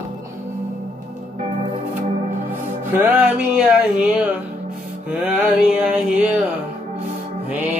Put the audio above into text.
I be out here. I be out here.